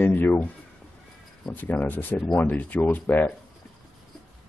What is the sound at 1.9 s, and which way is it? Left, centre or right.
Speech, left.